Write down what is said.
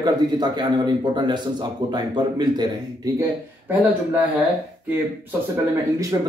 कर दीजिए ताकि आने वाले इंपॉर्टेंट लेसन्स आपको टाइम पर मिलते रहें। ठीक है, पहला जुमला है कि सबसे पहले मैं इंग्लिश में।